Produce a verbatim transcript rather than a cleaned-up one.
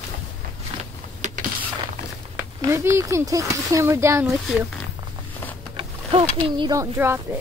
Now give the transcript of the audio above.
Maybe you can take the camera down with you. Hoping you don't drop it.